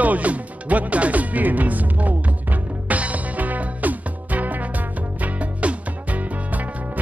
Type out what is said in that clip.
Tells you what thy spirit is supposed to do.